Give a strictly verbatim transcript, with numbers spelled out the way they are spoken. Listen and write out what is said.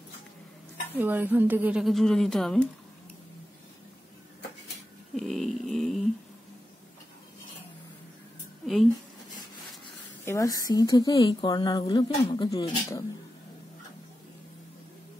এবার এখান থেকে এটাকে জুড়ে দিতে হবে। এই এই এই এবার সি থেকে এই কর্নারগুলোকে আমাকে জুড়ে দিতে হবে।